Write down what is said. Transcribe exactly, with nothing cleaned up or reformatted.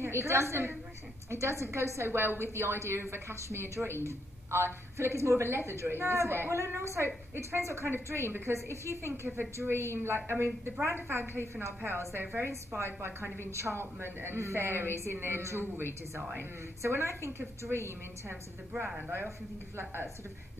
It doesn't. It doesn't go so well with the idea of a cashmere dream. I feel like it's more of a leather dream, isn't it? no, Well, and also, it depends what kind of dream, because if you think of a dream, like, I mean, the brand of Van Cleef and Arpels, they're very inspired by kind of enchantment and mm. fairies in their mm. jewellery design. Mm. So when I think of dream in terms of the brand, I often think of like a sort of